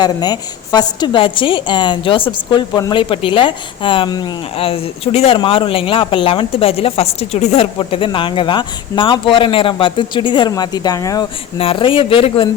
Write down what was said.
இருந்தேன். First patch Joseph school பொன்மலைப்பட்டியில் churidar மாறும் இல்லைங்களா? அப்போ 11th பேட்சில் ஃபஸ்ட்டு சுடிதார் போட்டது நாங்கள் தான். நான் போகிற நேரம் பார்த்து சுடிதார் மாற்றிட்டாங்க. நிறைய பேருக்கு வந்து.